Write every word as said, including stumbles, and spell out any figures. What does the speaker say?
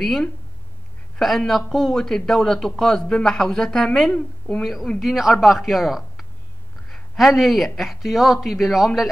فإن قوة الدولة تقاس بما حوزتها من، ومديني أربع اختيارات. هل هي احتياطي بالعملة؟